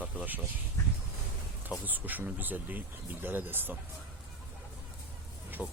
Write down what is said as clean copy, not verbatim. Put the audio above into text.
Arkadaşlar, tavus kuşunun güzelliği dillere destan. Çok.